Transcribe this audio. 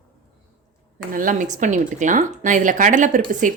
நல்லா மிக்ஸ் பண்ணி விட்டுக்கலாம். நான் இதில் கடலைப்பருப்பு சேர்த்து.